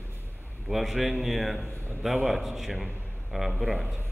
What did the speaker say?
Блаженнее давать, чем брать.